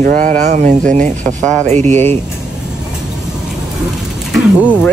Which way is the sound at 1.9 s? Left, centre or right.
Centre.